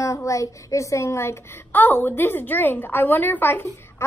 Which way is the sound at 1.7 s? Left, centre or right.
Left.